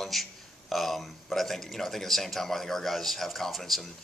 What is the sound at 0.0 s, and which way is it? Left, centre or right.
Speech, centre.